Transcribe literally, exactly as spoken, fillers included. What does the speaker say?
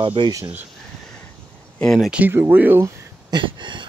Libations. And to keep it real,